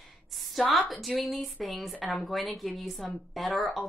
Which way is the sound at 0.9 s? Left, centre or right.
Centre.